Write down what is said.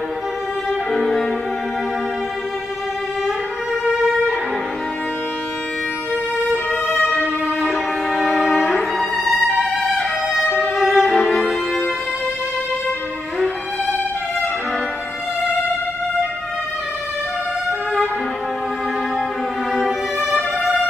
(no speech)